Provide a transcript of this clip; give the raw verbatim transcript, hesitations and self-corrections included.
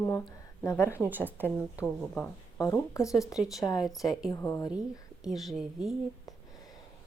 На верхню частину тулуба. Руки зустрічаються, і горіх, і живіт.